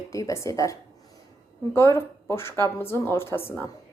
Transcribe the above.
Etdik, bəs edər. Qoyuruq boşqabımızın ortasına.